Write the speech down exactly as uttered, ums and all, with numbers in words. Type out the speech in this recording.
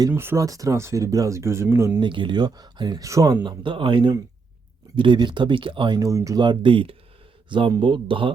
El Musrati transferi biraz gözümün önüne geliyor. Hani şu anlamda aynı, birebir tabii ki aynı oyuncular değil. Zambo daha